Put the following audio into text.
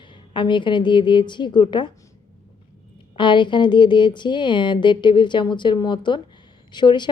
আমি এখানে দিয়ে দিয়েছি গোটা। আর এখানে দিয়ে দিয়েছি 1.5 টেবিল চামচের মতন সরিষা।